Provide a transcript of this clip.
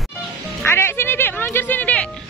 Adek sini, Dek, meluncur sini, Dek.